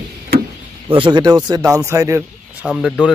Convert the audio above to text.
দর্শক, এটা হচ্ছে ডান সাইডের সামনের ডোরের।